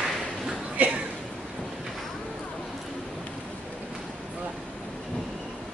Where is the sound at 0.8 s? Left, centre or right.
Right.